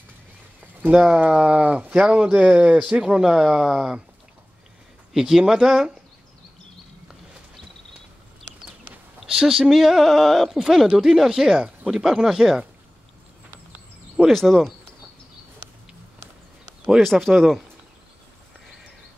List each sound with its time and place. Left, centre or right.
0.9 s speech: right; by 4.0 s centre
5.1 s speech: centre
9.3 s speech: centre
9.7 s a sound: centre
11.1 s speech: centre
14.3 s speech: centre
17.0 s a sound: centre